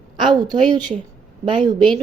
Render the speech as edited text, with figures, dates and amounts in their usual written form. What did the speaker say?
આવું થયું છે. બાયું બહેનો.